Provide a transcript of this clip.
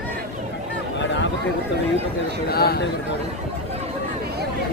వాడు ఆ పక్క ఎగురుతాడు, ఈ పక్క ఎగురుతాడు, ఎగురుతాడు.